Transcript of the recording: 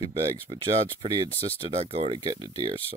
Bags, but John's pretty insistent on going and getting a deer, so.